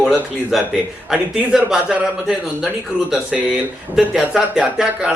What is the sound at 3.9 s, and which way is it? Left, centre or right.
A man's voice, centre.